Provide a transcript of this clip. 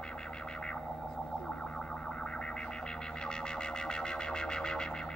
(no speech)